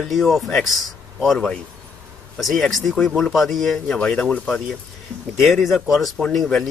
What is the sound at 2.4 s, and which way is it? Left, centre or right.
Speech, centre.